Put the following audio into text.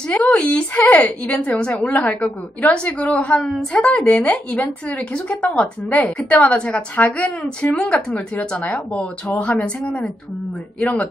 또 이 새 이벤트 영상이 올라갈 거고, 이런 식으로 한 3달 내내 이벤트를 계속했던 것 같은데, 그때마다 제가 작은 질문 같은 걸 드렸잖아요. 뭐 저 하면 생각나는 동물 이런 것.